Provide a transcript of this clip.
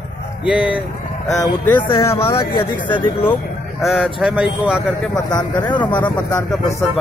ये उद्देश्य है हमारा कि अधिक से अधिक लोग 6 मई को आकर के मतदान करें और हमारा मतदान का प्रतिशत।